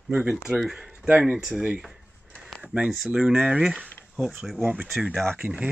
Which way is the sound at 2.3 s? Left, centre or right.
Right.